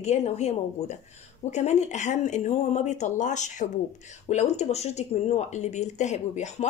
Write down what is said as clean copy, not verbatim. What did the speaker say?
لو هي موجودة. وكمان الأهم ان هو ما بيطلعش حبوب، ولو انت بشرتك من النوع اللي بيلتهب وبيحمر.